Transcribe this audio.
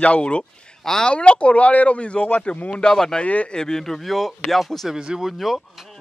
Njawulo. Olunaku olwaleero muyinza okuba temundaba, naye ebintu byo byafuuse bizibu nnyo.